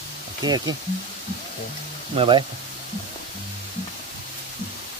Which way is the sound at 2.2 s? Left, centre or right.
Centre.